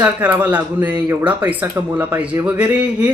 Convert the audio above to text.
करावा लागू नये, एवढा पैसा कमवला पाहिजे वगैरे, हे.